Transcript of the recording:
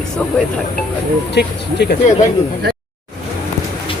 হয়ে থাকতে পারে। ঠিক আছে, ঠিক আছে।